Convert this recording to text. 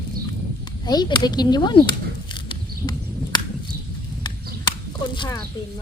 เฮ้ย เป็นตากินอยู่บ่นี่ คนผ่าเป็น